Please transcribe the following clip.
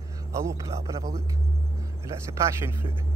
I'll open it up and have a look. And that's the passion fruit.